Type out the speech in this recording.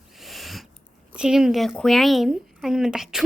지금 이게 고양이 아니면 나충.